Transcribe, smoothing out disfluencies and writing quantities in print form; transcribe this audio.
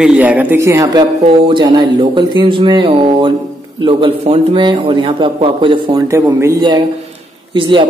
मिल जाएगा। देखिए यहाँ पे आपको जाना है लोकल थीम्स में और लोकल फॉन्ट में, और यहाँ पे आपको आपका जो फॉन्ट है वो मिल जाएगा। इसलिए।